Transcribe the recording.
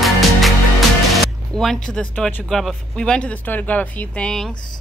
We went to the store to grab a few things.